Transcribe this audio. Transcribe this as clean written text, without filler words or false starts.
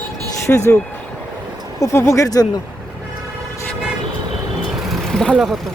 সুযোগ উপভোগের জন্য ভালো হতো।